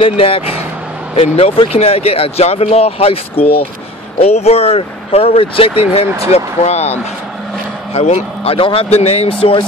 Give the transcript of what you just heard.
The neck in Milford, Connecticut at Jonathan Law High School over her rejecting him to the prom. I don't have the name source.